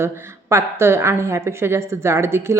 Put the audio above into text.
पातळ आणि ह्यापेक्षा जास्त जाड देखील.